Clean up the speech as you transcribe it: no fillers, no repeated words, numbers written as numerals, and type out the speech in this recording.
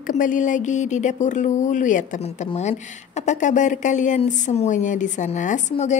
Kembali lagi di Dapur Lulu ya teman-teman. Apa kabar kalian semuanya di sana? Semoga